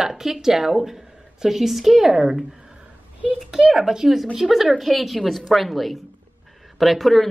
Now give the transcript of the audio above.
Got kicked out, so she's scared. She's scared, but when she was in her cage, she was friendly. But I put her in